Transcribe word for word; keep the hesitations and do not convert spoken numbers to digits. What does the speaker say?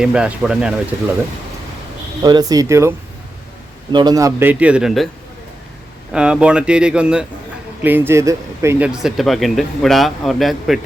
Dashboard തന്നെയാണ് വെച്ചിട്ടുള്ളത്. അതുപോലെ സീറ്റുകളും ഒന്നുകൂടെ ഒന്ന് അപ്ഡേറ്റ് ചെയ്തിട്ടുണ്ട്. ബോണറ്റ് ഏരിയയൊക്കെ ഒന്ന് ക്ലീൻ ചെയ്ത് പെയിന്റ് അടിച്ച് സെറ്റപ്പ് ആക്കിയിട്ടുണ്ട്. ഇവിടെ ആ അവരുടെ പെട്ടി.